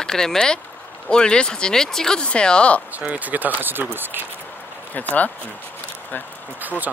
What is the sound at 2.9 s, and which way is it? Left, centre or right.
Speech, right.